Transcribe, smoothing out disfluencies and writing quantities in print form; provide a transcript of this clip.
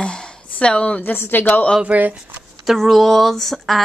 So this is to go over the rules.